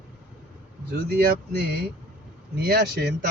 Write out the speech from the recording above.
যদি আপনি নিয়ে আসেন।